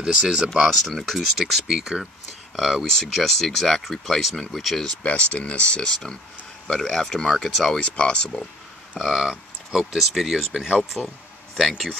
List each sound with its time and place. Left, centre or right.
0.0 s speech: centre
0.7 s speech: centre
1.5 s speech: centre
5.0 s speech: left
6.7 s speech: centre
7.8 s speech: left
8.9 s speech: centre